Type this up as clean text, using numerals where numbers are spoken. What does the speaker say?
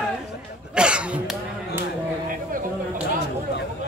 13-11 cho Lăng.